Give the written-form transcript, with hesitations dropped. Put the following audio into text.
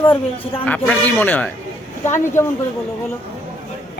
পারবে সেটা আমি আপনার কি মনে হয়? সেটা আমি কেমন করে বলবো বলো?